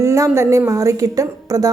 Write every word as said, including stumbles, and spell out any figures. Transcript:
എല്ലാം തന്നെ മാറിക്കിട്ടും. പ്രധാന.